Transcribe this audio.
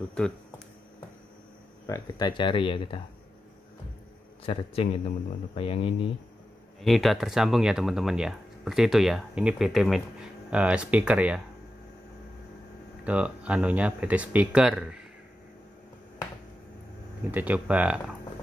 Bluetooth. Coba kita cari ya, kita searching ya teman-teman. Coba yang ini. Ini udah tersambung ya teman-teman ya. Seperti itu ya. Ini BT speaker ya. Itu anunya BT speaker. Kita coba.